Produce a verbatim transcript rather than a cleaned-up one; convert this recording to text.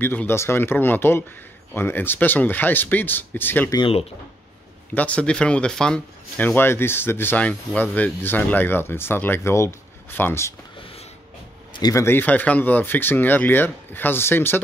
Beautiful, doesn't have any problem at all, and especially on the high speeds, it's helping a lot. That's the difference with the fan and why this is the design, why the design like that. It's not like the old fans. Even the E five hundred that I'm fixing earlier has the same setup.